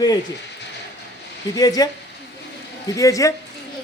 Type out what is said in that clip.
यायचे. किती यायचे? किती यायचे?